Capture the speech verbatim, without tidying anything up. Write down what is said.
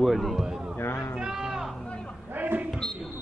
Due lì. Piano.